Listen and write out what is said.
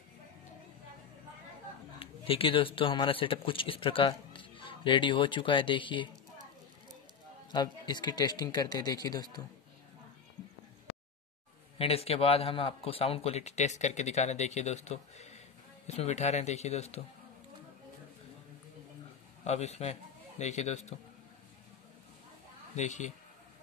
देखिए दोस्तों, हमारा सेटअप कुछ इस प्रकार रेडी हो चुका है। देखिए अब इसकी टेस्टिंग करते हैं। देखिए दोस्तों, एंड इसके बाद हम आपको sound quality test करके दिखा रहे हैं। देखिए दोस्तों, इसमें बिठा रहे हैं। देखिए दोस्तों, अब इसमें देखिए दोस्तों, देखिए।